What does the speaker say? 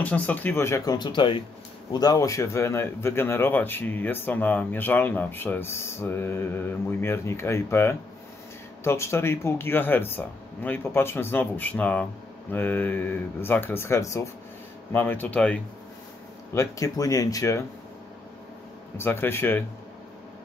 Częstotliwość, jaką tutaj udało się wygenerować i jest ona mierzalna przez mój miernik EIP, to 4,5 GHz. No i popatrzmy znowuż na zakres herców. Mamy tutaj lekkie płynięcie w zakresie